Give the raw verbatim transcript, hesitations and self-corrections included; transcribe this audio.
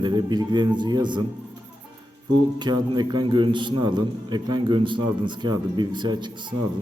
Bilgilerinizi yazın. Bu kağıdın ekran görüntüsünü alın. Ekran görüntüsünü aldığınız kağıdı bilgisayar çıktısını alın.